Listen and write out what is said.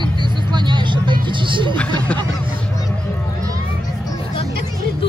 Ты заслоняешь, отойди чуть-чуть. Как так.